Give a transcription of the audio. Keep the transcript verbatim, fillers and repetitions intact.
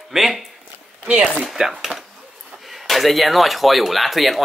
Mi? Mi ez itten? Ez egy ilyen nagy hajó, látod, ilyen.